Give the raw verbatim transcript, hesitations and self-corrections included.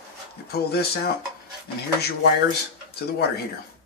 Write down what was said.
You pull this out, and here's your wires to the water heater.